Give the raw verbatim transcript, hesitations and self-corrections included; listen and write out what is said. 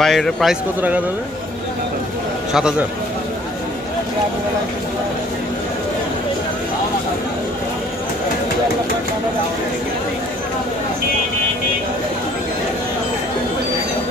ভাই, এটার প্রাইস কত টাকা যাবে? সাত হাজার।